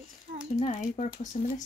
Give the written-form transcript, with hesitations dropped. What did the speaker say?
So now you've got to put some of this.